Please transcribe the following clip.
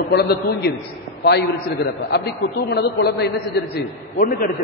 குழந்தை தூங்கிருச்சு, பாய் விரிச்சிருக்கிறப்ப. அப்படி தூங்குனது குழந்தை என்ன செஞ்சிருச்சு, ஒண்ணு கடிச்சு.